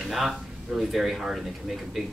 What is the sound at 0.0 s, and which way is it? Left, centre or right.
Speech, centre.